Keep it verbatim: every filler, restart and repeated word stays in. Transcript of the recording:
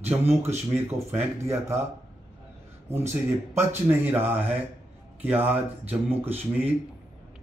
जम्मू कश्मीर को फेंक दिया था, उनसे ये पच नहीं रहा है कि आज जम्मू कश्मीर।